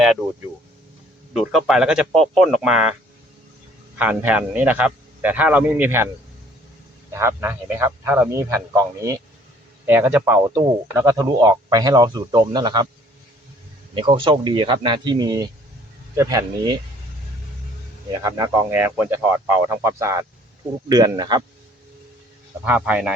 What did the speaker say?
ร์ดูดอยู่ ดูดเข้าไปแล้วก็จะพ่นออกมา ผ่านแผ่นนี้นะครับ แต่ถ้าเราไม่มีแผ่น นะครับนะเห็นไหมครับ ถ้าเรามีแผ่นกล่องนี้ แอร์ก็จะเป่าตู้แล้วก็ทะลุออกไปให้เราสูดดมนั่นแหละครับ นี่ก็โชคดีครับนะที่มี เจ้าแผ่นนี้ นี่นะครับนะกรองแอร์ควรจะถอดเป่าทำความสะอาดทุกๆเดือนนะครับ สภาพภายใน